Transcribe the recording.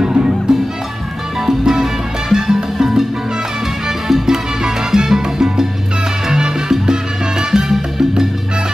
(no speech)